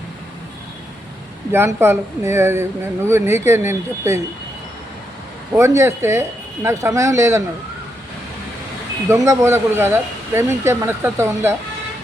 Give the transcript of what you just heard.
John Paul, నువ్వు నీకే నేను చెప్పేది. ఫోన్ చేస్తే నాకు సమయం లేదన్నాడు. దొంగ బోధకుడు కాదా? ప్రేమించే మనస్తత్వం ఉందా?